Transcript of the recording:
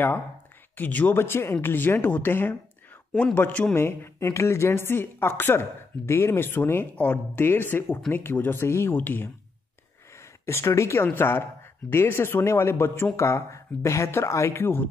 कि जो बच्चे इंटेलिजेंट होते हैं उन बच्चों में इंटेलिजेंसी अक्सर देर में सोने और देर से उठने की वजह से ही होती है। स्टडी के अनुसार देर से सोने वाले बच्चों का बेहतर आईक्यू।